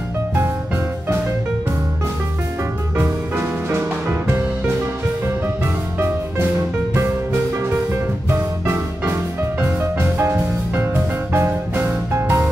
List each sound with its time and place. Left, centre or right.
3.0 s music: right
8.3 s music: right